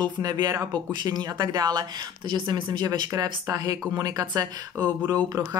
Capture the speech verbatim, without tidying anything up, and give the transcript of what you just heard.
Nevěr a pokušení a tak dále. Takže si myslím, že veškeré vztahy, komunikace budou procházet.